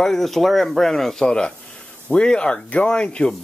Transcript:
This is Larry in Brandon, Minnesota. We are going to